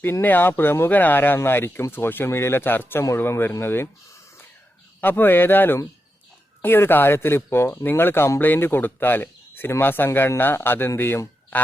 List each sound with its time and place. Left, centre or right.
0.0 s speech: left
4.9 s speech: left